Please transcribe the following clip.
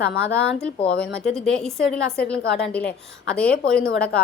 സമാധാനത്തിൽ പോവേം. മറ്റേത് ഇതേ ഈ സൈഡിലും ആ സൈഡിലും കാട് കണ്ടില്ലേ, അതേപോലെ ഒന്നും ഇവിടെ.